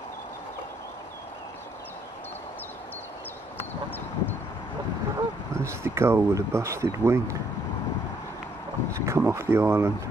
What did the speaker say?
That's the gull with a busted wing. It's come off the island.